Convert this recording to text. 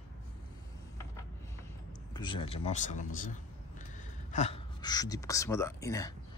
Güzelce mafsalımızı. Şu dip kısmı da yine.